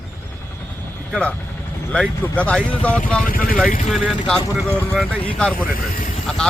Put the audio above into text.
ఇక్కడ లైట్లు గత 5 సంవత్సరాల నుంచి లైట్లు వెలిగని కార్పొరేటర్ ఎవరు ఉన్నారంటే ఈ కార్పొరేటర్. ఆ.